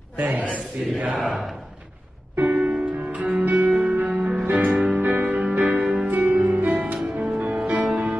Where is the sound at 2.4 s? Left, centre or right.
Right.